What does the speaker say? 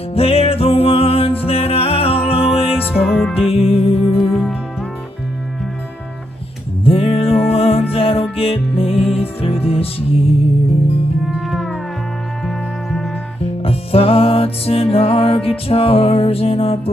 They're the ones that I'll always hold dear. And they're the ones that'll get me through this year. Our thoughts and our guitars and our